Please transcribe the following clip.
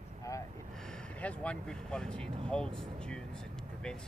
It has one good quality, it holds the dunes, it prevents